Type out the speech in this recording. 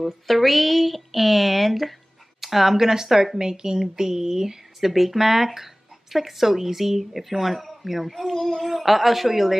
3, and I'm gonna start making the BakeMac. It's like so easy. If you want, you know, I'll show you later.